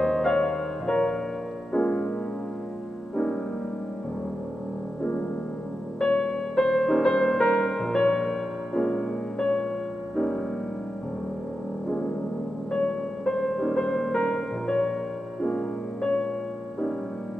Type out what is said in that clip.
(no speech)